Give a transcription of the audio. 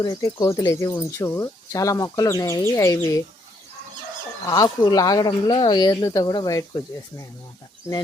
అయితే కోతులు అయితే ఉంచు. చాలా మొక్కలు ఉన్నాయి, అవి ఆకు లాగడంలో ఏర్లతో కూడా బయటకు వచ్చేసినాయి అన్నమాట. నేను.